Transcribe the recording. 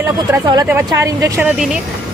कुत्रा चावला तेव्हा 4 इंजेक्शन दिली.